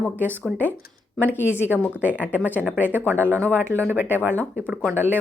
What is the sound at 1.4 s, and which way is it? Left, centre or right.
Speech, right.